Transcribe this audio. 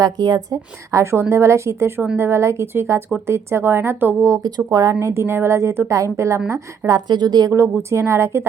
বাকি আছে। আর সন্ধেবেলায়, শীতের সন্ধেবেলায় কিছুই কাজ করতে ইচ্ছা করে না, তবুও কিছু করার নেই। দিনের বেলা যেহেতু টাইম পেলাম না, রাত্রে যদি এগুলো গুছিয়ে না রাখি।